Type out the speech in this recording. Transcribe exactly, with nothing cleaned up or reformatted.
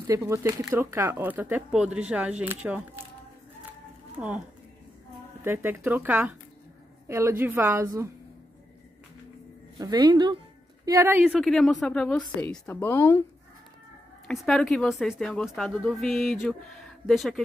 Tempo eu vou ter que trocar, ó, tá até podre já, gente, ó. Ó. Até ter que trocar ela de vaso. Tá vendo? E era isso que eu queria mostrar pra vocês, tá bom? Espero que vocês tenham gostado do vídeo. Deixa aquele